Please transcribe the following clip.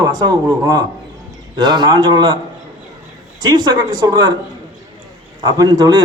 வசவு விழுகும். இதெல்லாம் நான் சொல்லலை, சீஃப் செக்ரட்டரி சொல்கிறார் அப்படின்னு சொல்லி.